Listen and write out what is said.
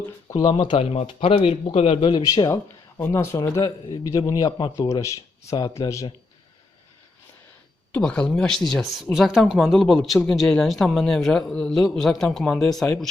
Kullanma talimatı. Para verip bu kadar böyle bir şey al. Ondan sonra da bir de bunu yapmakla uğraş saatlerce. Dur bakalım, başlayacağız. Uzaktan kumandalı balık, çılgınca eğlence, tam manevralı uzaktan kumandaya sahip.